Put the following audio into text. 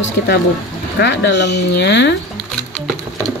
Terus kita buka dalamnya.